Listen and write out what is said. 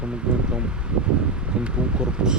Con tu corpus.